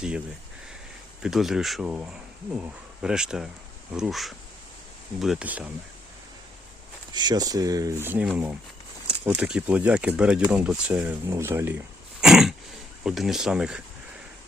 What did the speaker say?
З'їли. Підозрюю, що, ну, решта груш буде те саме. Зараз знімемо отакі плодяки. Береді Рондо — це, ну, взагалі один із самих.